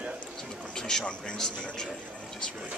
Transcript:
Seems like when Keyshawn brings some energy, he just really